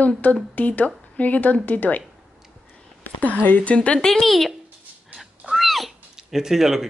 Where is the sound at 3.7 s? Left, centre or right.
Left.